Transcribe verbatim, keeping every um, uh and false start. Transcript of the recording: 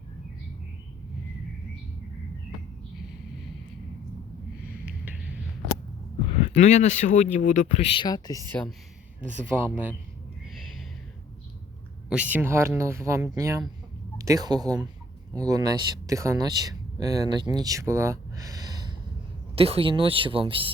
Ну, я на сьогодні буду прощатися з вами. Усім гарного вам дня, тихого, головне, щоб тиха ніч, е, ніч була. Тихої ночі вам всім.